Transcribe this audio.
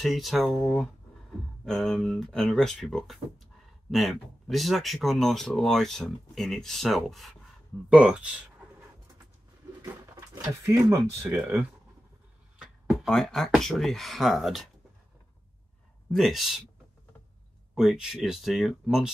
Tea towel and a recipe book. Now, this is actually quite a nice little item in itself, but a few months ago I actually had this, which is the